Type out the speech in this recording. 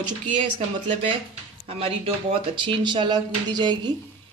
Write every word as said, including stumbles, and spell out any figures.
चुकी है। इसका मतलब है हमारी डो बहुत अच्छी इंशाल्लाह गूंदी जाएगी।